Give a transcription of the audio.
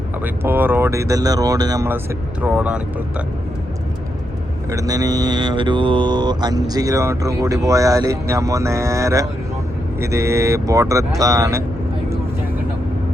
അപ്പോൾ ഇപ്പോൾ റോഡ് ഇതെല്ലാം റോഡ് നമ്മളെ സെറ്റ് റോഡാണ് ഇപ്പോഴത്തെ. ഇവിടുന്ന് ഇനി ഒരു 5 കിലോമീറ്ററും കൂടി പോയാൽ നമ്മ നേരെ ഇത് ബോർഡർ എത്താണ്.